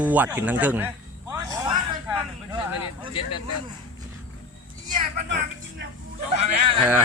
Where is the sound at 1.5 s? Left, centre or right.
Centre.